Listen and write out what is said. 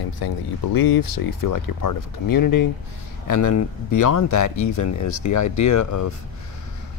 Thing that you believe, so you feel like you're part of a community. And then beyond that even is the idea of